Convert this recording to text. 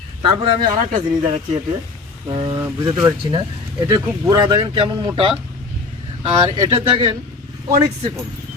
তারপরে আমি আর একটা জিনিস দেখাচ্ছি, এটা বুঝতে পারছি না, এটা খুব গোড়া দেখেন কেমন মোটা, আর এটা দেখেন অনেক চিকন।